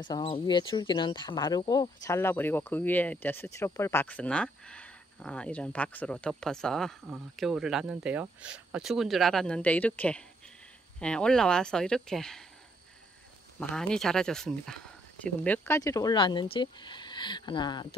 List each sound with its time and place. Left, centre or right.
0.0 s speech: centre
13.6 s speech: centre